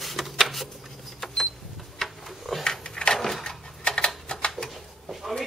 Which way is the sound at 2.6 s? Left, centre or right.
Centre.